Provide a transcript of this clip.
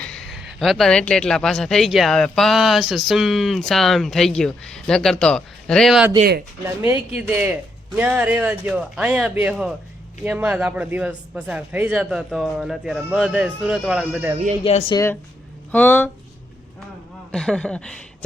હતા ને એટલે એટલા પાછા થઈ ગયા. હવે પાછું સુનસાન થઈ ગયું. નકર તો રેવા દે, એટલે મેકી દે, ન્યા રેવા દ્યો, અહીંયા બેહો, એમાં જ આપણો દિવસ પસાર થઈ જતો હતો. અને અત્યારે બધા સુરતવાળાને બધા વી ગયા છે. હા.